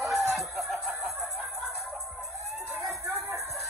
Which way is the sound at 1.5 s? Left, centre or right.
Centre.